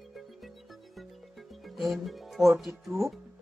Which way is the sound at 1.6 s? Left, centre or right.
Centre.